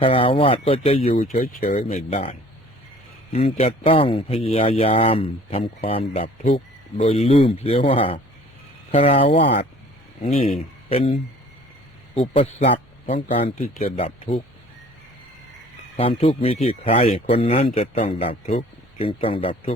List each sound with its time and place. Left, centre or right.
0.0 s speech: centre
3.3 s speech: left
10.5 s a man's voice: left
12.1 s speech: left
16.0 s speech: left